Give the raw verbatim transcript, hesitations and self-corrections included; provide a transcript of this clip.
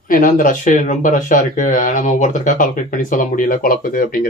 ஏன்னா இந்த ரஷ் ரொம்ப ரஷ்ஷாக இருக்குது, நம்ம ஒவ்வொருத்தருக்காக கால்குலேட் பண்ணி சொல்ல முடியல, குழப்புது அப்படிங்கிற.